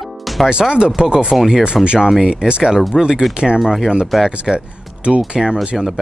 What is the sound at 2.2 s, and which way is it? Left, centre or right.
Speech, right.